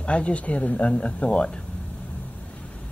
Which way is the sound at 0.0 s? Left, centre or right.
Left.